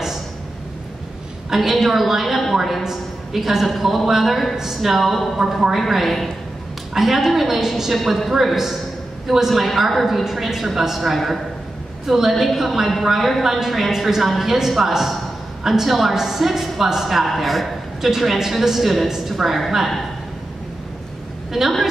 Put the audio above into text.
On indoor lineup mornings, because of cold weather, snow, or pouring rain, I had the relationship with Bruce, who was my Arborview transfer bus driver, who let me put my Briar Glen transfers on his bus until our sixth bus got there to transfer the students to Briar Glen. The numbers